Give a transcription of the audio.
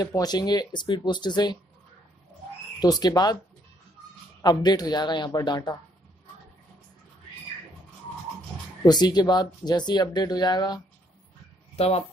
पहुंचेंगे speed post से, तो उसके बाद अपडेट हो जाएगा यहाँ पर डाटा। उसी के बाद जैसे ही अपडेट हो जाएगा तब आप।